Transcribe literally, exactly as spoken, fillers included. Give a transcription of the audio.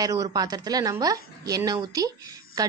வேறு ஒரு பாத்திரத்தில் நம்ம எண்ணெய் ஊற்றி.